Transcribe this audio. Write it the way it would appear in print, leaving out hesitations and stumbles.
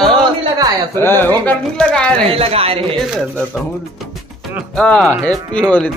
वो नहीं लगाया, हाँ, वो कर नहीं लगाए रहे। नहीं लगाए रहे। ये तो हूँ। हाँ, हैप्पी होली।